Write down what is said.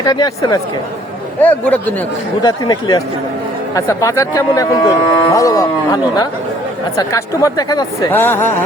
এটা নিয়ে আসছেন আজকে? এ গোটার জন্য। গোটা তিনেক নিয়ে আসছেন। আচ্ছা, বাজার কেমন এখন গরু? ভালো বাপ। ভালো না? আচ্ছা, কাস্টমার দেখা যাচ্ছে? হ্যাঁ।